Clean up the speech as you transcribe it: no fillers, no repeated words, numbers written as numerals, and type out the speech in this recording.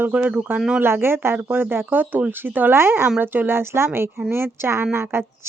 করে ঢুকানো লাগে। তারপরে দেখো তুলসী তলায় আমরা চলে আসলাম, এখানে চান আঁকাচ্ছি।